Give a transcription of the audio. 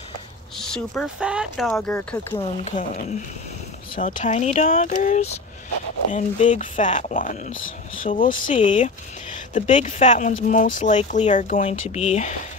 Super fat dogger cocoon coon. So tiny doggers and big fat ones. So we'll see. The big fat ones most likely are going to be